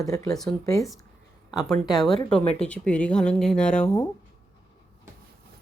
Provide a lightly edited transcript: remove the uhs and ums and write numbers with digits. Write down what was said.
अद्रक लसूण पेस्ट आपण त्यावर टोमॅटोची प्युरी घालून घेणार आहोत.